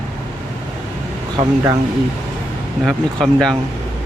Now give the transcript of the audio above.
ความดังอีกนะครับนี่ความดัง